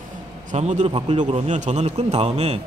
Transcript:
4모드로 바꾸려고 그러면 전원을 끈 다음에.